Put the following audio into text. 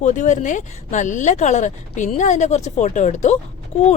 പൊതി വരുന്നേ, നല്ല കളറ്. പിന്നെ അതിന്റെ കുറച്ച് ഫോട്ടോ എടുത്തു.